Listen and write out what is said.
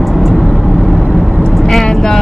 And